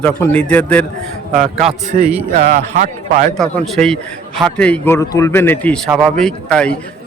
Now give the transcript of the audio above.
যখন নিজেদের কাছেই হাট পায় তখন সেই হাটেই গরু তুলবেন, এটি স্বাভাবিক। তাই।